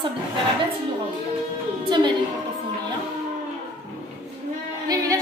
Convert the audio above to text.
بالاضطرابات اللغوية، تمارين أرطوفونية لعلاج.